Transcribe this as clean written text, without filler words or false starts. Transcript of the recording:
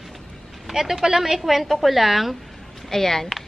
Ito pala, maikwento ko lang. Ayan.